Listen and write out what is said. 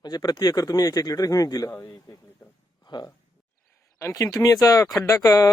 म्हणजे प्रति एकर तुम्ही 1-1 लिटर ह्युमिक दिलं? हो, 1-1 लिटर. हा, आणखीन तुम्ही याचा खड्डा.